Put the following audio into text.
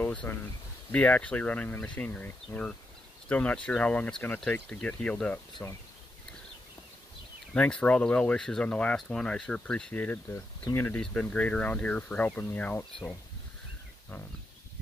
And be actually running the machinery. We're still not sure how long it's going to take to get healed up. So thanks for all the well wishes on the last one. I sure appreciate it. The community's been great around here for helping me out. So.